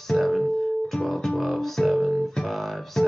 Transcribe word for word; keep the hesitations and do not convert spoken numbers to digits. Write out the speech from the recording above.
seven, twelve, twelve, seven, five, seven.